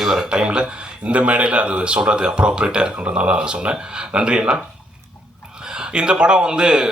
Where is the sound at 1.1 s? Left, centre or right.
Right.